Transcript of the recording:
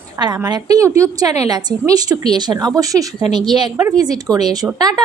আর আমার একটা YouTube channel আছে মিষ্টু ক্রিয়েশন, অবশ্যই সেখানে গিয়ে একবার ভিজিট করে এসো। টাটা।